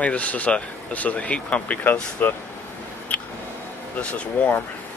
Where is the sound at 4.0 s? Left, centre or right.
Centre.